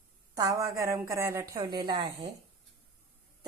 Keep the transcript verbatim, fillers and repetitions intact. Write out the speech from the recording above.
तावा गरम करायला ठेवलेला आहे.